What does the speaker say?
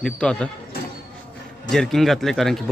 निघतो आता. जर्किंग घातले कारण की.